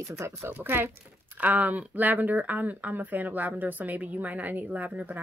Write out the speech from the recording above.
Some type of soap, okay? Lavender, I'm a fan of lavender, so maybe you might not need lavender, but